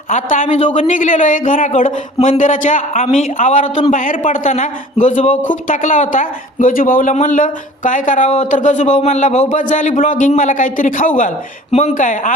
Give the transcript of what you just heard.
आता आम्ही दोघं निघलेलो आहे घराकडं. मंदिराच्या आम्ही आवारातून बाहेर पडताना गजूभाऊ खूप थकला होता. गजूभाऊला म्हणलं काय करावं, तर गजूभाऊ म्हणला, भाऊ बस झाली ब्लॉगिंग, मला काहीतरी खाऊ घाल. मग काय.